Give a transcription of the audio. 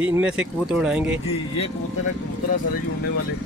इनमें से कबूतर उड़ाएंगे। जी, ये कबूतर है, कबूतर सारे जी उड़ने वाले।